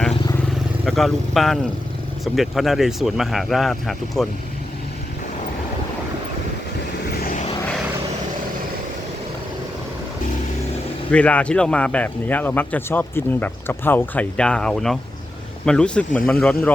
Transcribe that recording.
แล้วก็รูปปั้นสมเด็จพระนเรศวรมหาราชหาทุกคน เวลาที่เรามาแบบนี้เรามักจะชอบกินแบบกะเพราไข่ดาวเนาะ มันรู้สึกเหมือนมันร้